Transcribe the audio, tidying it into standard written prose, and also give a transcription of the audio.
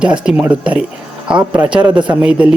ಜಾಸ್ತಿ ಮಾಡುತ್ತಾರೆ. ಆ ಪ್ರಚಾರದ ಸಮಯದಲ್ಲಿ.